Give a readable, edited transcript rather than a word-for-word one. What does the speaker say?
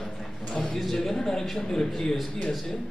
और इस जगह ना डायरेक्शन दे रखी है इसकी ऐसे।